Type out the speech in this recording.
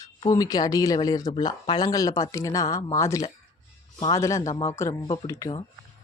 பூமிக்கு அடியில் விளையிறது ஃபுல்லாக. பழங்களில் பார்த்திங்கன்னா மாதுளை அந்த அம்மாவுக்கு ரொம்ப பிடிக்கும்.